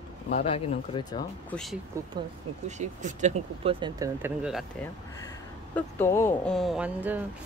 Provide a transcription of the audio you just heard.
말하기는 그러죠. 99.9%는 되는 것 같아요. 흙도 완전.